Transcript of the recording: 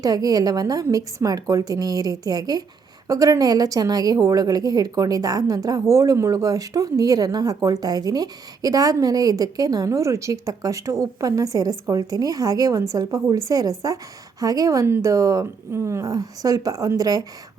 ನೀಟಾಗಿ ಎಲ್ಲವನ್ನು ಮಿಕ್ಸ್ ಮಾಡ್ಕೊಳ್ತೀನಿ. ಈ ರೀತಿಯಾಗಿ ಒಗ್ಗರಣೆ ಎಲ್ಲ ಚೆನ್ನಾಗಿ ಹೋಳುಗಳಿಗೆ ಹಿಡ್ಕೊಂಡಿದ್ದಾದ ನಂತರ ಹೋಳು ಮುಳುಗೋ ಅಷ್ಟು ನೀರನ್ನು ಹಾಕ್ಕೊಳ್ತಾ ಇದ್ದೀನಿ. ಇದಾದಮೇಲೆ ಇದಕ್ಕೆ ನಾನು ರುಚಿಗೆ ತಕ್ಕಷ್ಟು ಉಪ್ಪನ್ನು ಸೇರಿಸ್ಕೊಳ್ತೀನಿ. ಹಾಗೆ ಒಂದು ಸ್ವಲ್ಪ ಹುಣಸೆ ರಸ, ಹಾಗೆ ಒಂದು ಸ್ವಲ್ಪ ಅಂದರೆ.